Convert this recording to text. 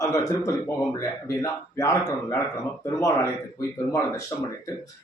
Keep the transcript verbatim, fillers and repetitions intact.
அங்கே திருப்பதி போக முடியல அப்படின்னா வியாழக்கிழமை வியாழக்கிழமை பெருமாள் ஆலயத்துக்கு போய் பெருமாளை தரிசனம் பண்ணிட்டு.